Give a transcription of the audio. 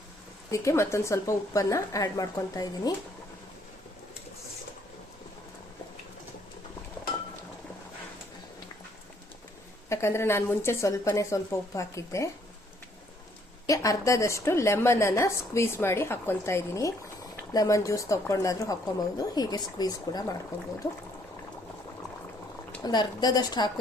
ಇದಕ್ಕೆ ಮತ್ತೊಂದು ಸ್ವಲ್ಪ ಉಪ್ಪನ್ನು ಆ್ಯಡ್ ಮಾಡ್ಕೊತಾ ಇದ್ದೀನಿ. ಯಾಕಂದರೆ ನಾನು ಮುಂಚೆ ಸ್ವಲ್ಪನೇ ಸ್ವಲ್ಪ ಉಪ್ಪು ಹಾಕಿದ್ದೆ. ಅರ್ಧದಷ್ಟು ಲೆಮನನ್ನು ಸ್ಕ್ವೀಸ್ ಮಾಡಿ ಹಾಕ್ಕೊತಾ ಇದ್ದೀನಿ. ಲೆಮನ್ ಜ್ಯೂಸ್ ತಗೊಂಡಾದ್ರೂ ಹಾಕ್ಕೊಬಹುದು, ಹೀಗೆ ಸ್ಕ್ವೀಸ್ ಕೂಡ ಮಾಡ್ಕೊಬೋದು. ಒಂದು ಅರ್ಧದಷ್ಟು.